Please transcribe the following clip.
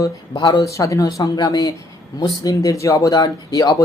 ভারত স্বাধীনতা সংগ্রামে মুসলিমদের যে অবদান, এই অবদান।